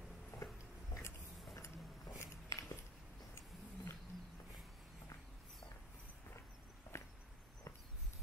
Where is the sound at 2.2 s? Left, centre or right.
Left.